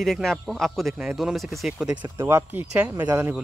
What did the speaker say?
देखना है आपको देखना है, दोनों में से किसी एक को देख सकते हो, आपकी इच्छा है, मैं ज़्यादा नहीं बोलूँ।